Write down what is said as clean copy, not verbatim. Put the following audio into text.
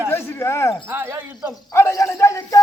ஜெயிச்சிருவியா? யுத்தம். அட என்ன ஜெயிக்க.